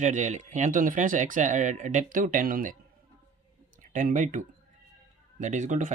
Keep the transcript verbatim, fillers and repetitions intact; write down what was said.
చేయాలి. ఎంత ఉంది friends? X depth ten ఉంది. Ten by two, that is equal to.